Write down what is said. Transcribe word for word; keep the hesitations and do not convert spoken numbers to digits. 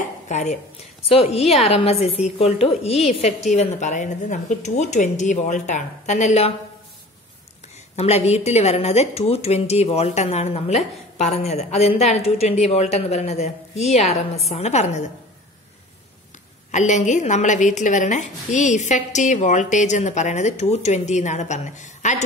കാര്യം. So E R M S is equal to E effective എന്ന് പറയുന്നത് നമുക്ക് to twenty volt ആണ് തന്നല്ലോ. നമ്മളെ വീട്ടിൽ വരണത് to twenty volt എന്നാണ് നമ്മൾ പറഞ്ഞത്. അതെന്താണ് to twenty volt എന്ന് പറയുന്നത്? E R M S ആണ് പറഞ്ഞത്. അല്ലെങ്കിൽ നമ്മളെ വീട്ടിൽ വരണ ഈ ഇഫക്റ്റീവ് വോൾട്ടേജ് എന്ന് പറയുന്നത് ടു ട്വന്റി എന്നാണ് പറഞ്ഞത്. ആ.